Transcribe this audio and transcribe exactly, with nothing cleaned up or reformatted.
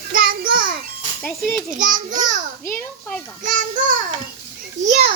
Gago. Lasile Gago. Zero five one. Gago. Yo.